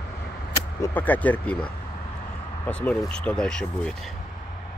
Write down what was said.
Ну, пока терпимо. Посмотрим, что дальше будет.